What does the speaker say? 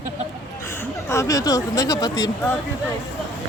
Afiyet olsun, de kapatayım. Afiyet olsun.